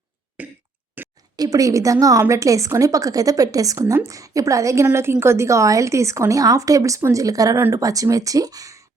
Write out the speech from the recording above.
ఇప్పుడు ఈ విధంగా ఆమ్లెట్లు వేసుకొని పక్కకైతే పెట్టేసుకుందాం. ఇప్పుడు అదే గిన్నెలోకి ఇంకొద్దిగా ఆయిల్ తీసుకొని half table spoon జీలకర్ర, 2 పచ్చిమిర్చి.